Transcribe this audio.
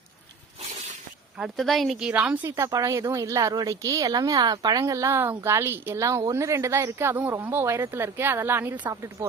அடுத்ததா இன்னைக்கு ராம் சீதா பழம் எதுவும் இல்லை அறுவடைக்கு. எல்லாமே பழங்கள்லாம் காலி, எல்லாம் 1-2 தான் இருக்கு. அதுவும் ரொம்ப உயரத்துல இருக்கு. அதெல்லாம் அணில் சாப்பிட்டுட்டு.